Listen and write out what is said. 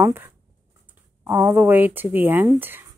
All the way to the end.